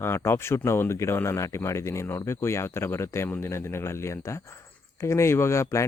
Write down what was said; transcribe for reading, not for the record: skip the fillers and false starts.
Top ಶೂಟ್ನ ಒಂದು ಗಿಡವನ್ನು ನಾಟಿ ಮಾಡಿದ್ದೀನಿ. ನೋಡಬೇಕು ಯಾವ ಥರ ಬರುತ್ತೆ ಮುಂದಿನ ದಿನಗಳಲ್ಲಿ ಅಂತ. ಹಾಗೆಯೇ ಇವಾಗ ಪ್ಲ್ಯಾಂಟ್.